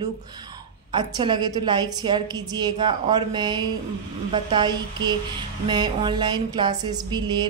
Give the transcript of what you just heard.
अच्छा लगे तो लाइक शेयर कीजिएगा। और मैं बताई कि मैं ऑनलाइन क्लासेस भी ले।